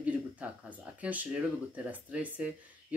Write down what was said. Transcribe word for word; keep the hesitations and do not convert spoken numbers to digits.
Ibyo uri gutakaza akenshi rero bigutera stress.